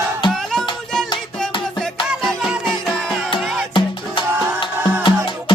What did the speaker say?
కాలం జల్లితే మోసే కలయిందిరా. చెట్టురా.